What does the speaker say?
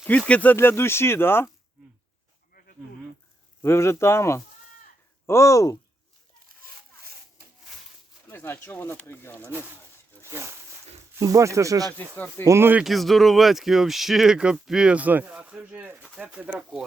Квітки це для душі, да? Угу. Ви вже там? А? Оу! Не знаю, чого воно прив'яло, не знаю. Ну, бачите, що ж. Кожний сорти. Воно які здоровецькі, вообще капець. А це вже серце дракона.